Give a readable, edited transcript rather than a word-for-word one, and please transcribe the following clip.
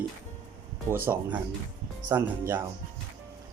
หัวสองหางสั้นหางยาว